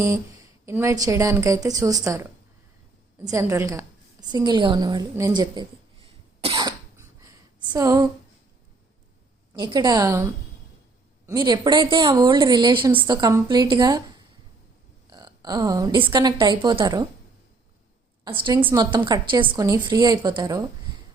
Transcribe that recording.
Invite చేయడానికైతే చూస్తారు జనరల్గా సింగిల్గా ఉన్నవాళ్ళు నేను చెప్పేది. సో ఇక్కడ మీరు ఎప్పుడైతే ఆ ఓల్డ్ రిలేషన్స్తో కంప్లీట్గా డిస్కనెక్ట్ అయిపోతారో, ఆ స్ట్రింగ్స్ మొత్తం కట్ చేసుకుని ఫ్రీ అయిపోతారో.